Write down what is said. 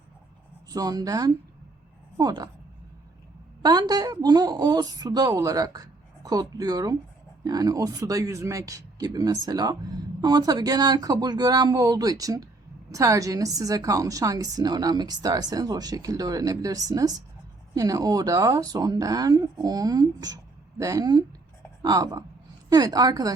Sondern, oder. Ben de bunu o suda olarak kodluyorum. Yani o suda yüzmek gibi mesela. Ama tabii genel kabul gören bu olduğu için tercihiniz size kalmış. Hangisini öğrenmek isterseniz o şekilde öğrenebilirsiniz. Yine oder, sondern, und, denn, aber. Evet arkadaşlar.